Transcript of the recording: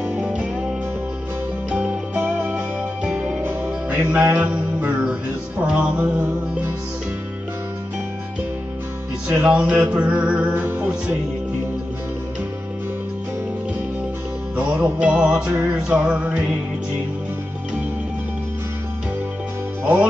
Remember his promise. He said, I'll never forsake you, though the waters are raging. Oh,